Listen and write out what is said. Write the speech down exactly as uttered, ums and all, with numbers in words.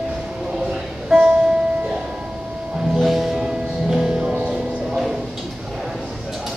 Yeah.